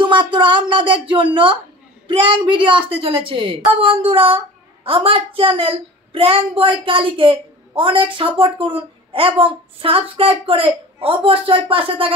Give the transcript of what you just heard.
শুধুমাত্র আপনাদের জন্য প্র্যাঙ্ক ভিডিও আসতে চলেছে। তো বন্ধুরা, আমার চ্যানেল প্র্যাঙ্ক বয় কালীকে অনেক সাপোর্ট করুন এবং সাবস্ক্রাইব করে অবশ্যই পাশে থাকা।